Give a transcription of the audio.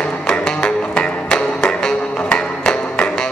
(no speech)